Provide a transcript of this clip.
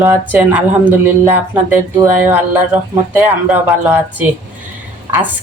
আছেন। আলহামদুলিল্লাহ, আপনাদের দুয়ায় ও আল্লাহর রহমতে আমরাও ভালো আছি।